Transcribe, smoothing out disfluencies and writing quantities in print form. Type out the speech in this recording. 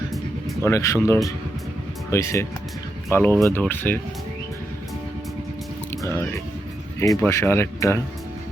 অনেক সুন্দর হয়েছে, ভালোভাবে ধরছে। আর এই পাশে আরেকটা।